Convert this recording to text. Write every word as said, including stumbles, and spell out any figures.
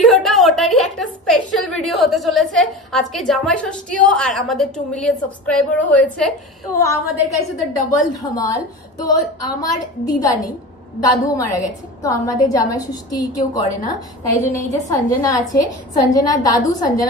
ভিডিওটা ওটারই একটা special video হতে চলেছে। আজকে জামাই ষষ্ঠীও আর আমাদের টু মিলিয়ন সাবস্ক্রাইবারও হয়েছে, তো আমাদের কাছে তো ডাবল ধামাল। তো আমার দিদা নেই, দাদুও মারা গেছে, তো আমাদের জামাই ষষ্ঠী কেউ করে না, তাই জন্য এই যে সঞ্জনা আছে, সঞ্জনা দাদু, সঞ্জনা।